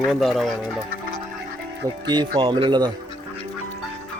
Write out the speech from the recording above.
താറാവാണ് കേട്ടോ. ഇതൊക്കെ ഈ ഫാമിലുള്ളതാണ്.